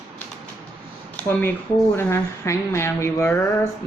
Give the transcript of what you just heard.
คนมีคู่นะคะ Hangman Reverse.